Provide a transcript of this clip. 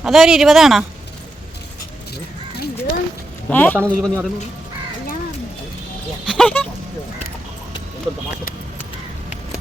അതൊരു 20ആണോ? പത്താണോ? നീ അതൊന്നും.